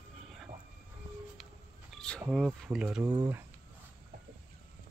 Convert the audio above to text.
छ फुलहरू।